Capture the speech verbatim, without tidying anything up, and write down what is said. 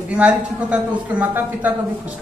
बीमारी ठीक होता है तो उसके माता पिता को भी खुश।